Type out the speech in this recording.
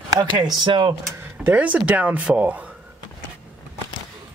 Okay, so there is a downfall.